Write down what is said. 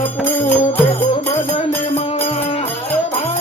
बापू बेटो भजनेमा।